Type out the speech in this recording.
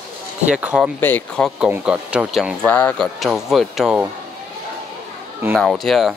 Thiab khob npej khob koos kom raug ceev vab kom raug vawj raug naus thiab.